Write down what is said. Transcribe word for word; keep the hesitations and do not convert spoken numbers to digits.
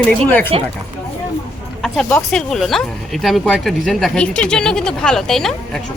এগুলো একশো টাকা। আচ্ছা, বক্সের গুলো না? হ্যাঁ, এটা আমি কয়েকটা ডিজাইন দেখাই দিচ্ছি। গিফটের জন্য কিন্তু ভালো, তাই না? একশো।